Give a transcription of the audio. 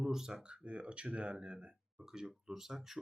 Olursak, açı değerlerine bakacak olursak şu